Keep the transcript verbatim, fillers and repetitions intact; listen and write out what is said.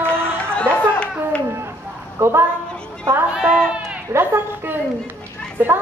浦崎君、ごばんファースト浦崎君、背番。